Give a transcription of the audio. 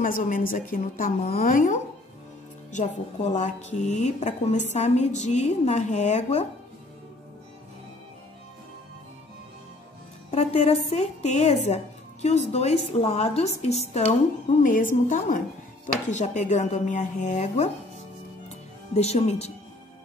Mais ou menos aqui no tamanho. Já vou colar aqui pra começar a medir na régua, pra ter a certeza que os dois lados estão no mesmo tamanho. Tô aqui já pegando a minha régua, deixa eu medir.